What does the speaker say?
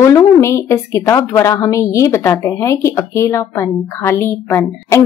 गोलों में इस किताब द्वारा हमें ये बताते हैं कि अकेलापन, खालीपन,